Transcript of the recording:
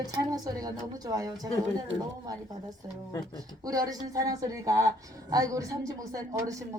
찬양 소리가 너무 좋아요. 제가 은혜를 너무 많이 받았어요. 우리 어르신 찬양 소리가, 아이고 우리 삼지 목사 어르신.